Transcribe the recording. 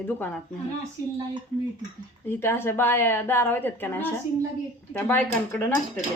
दुकानात नाही. राशीनला एक मिळते. इथं अशा बाया दारा होत्यात का नाही अशा? राशीनला बी एक. त्या बायकांकडे नसते त्या.